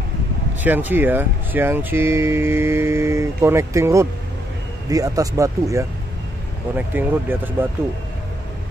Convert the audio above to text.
Xianxi ya, Xianxi Connecting Road di atas batu ya. Connecting road di atas batu.